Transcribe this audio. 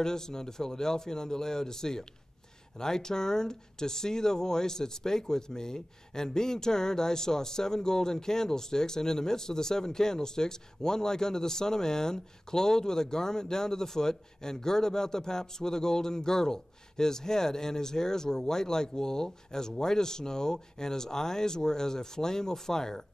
And unto Philadelphia, and unto Laodicea. And I turned to see the voice that spake with me, and being turned, I saw seven golden candlesticks, and in the midst of the seven candlesticks, one like unto the Son of Man, clothed with a garment down to the foot, and girt about the paps with a golden girdle. His head and his hairs were white like wool, as white as snow, and his eyes were as a flame of fire.